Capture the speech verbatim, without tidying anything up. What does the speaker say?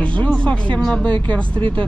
Жил совсем на Бейкер-стрит.